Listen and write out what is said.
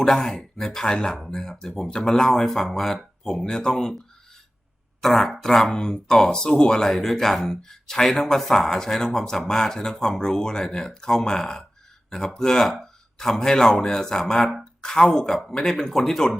ได้ในภายหลังนะครับ เดี๋ยวผมจะมาเล่าให้ฟังว่าผมเนี่ยต้อง ตรากตรำต่อสู้อะไรด้วยกันใช้ทั้งภาษาใช้ทั้งความสามารถใช้ทั้งความรู้อะไรเนี่ยเข้ามานะครับ เพื่อทำให้เราเนี่ยสามารถเข้ากับไม่ได้เป็นคนที่โดด